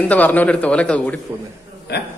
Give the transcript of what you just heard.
എന്താ പറഞ്ഞ പോലെ എടുത്ത് ഓലൊക്കെ ഓടിപ്പോന്ന്.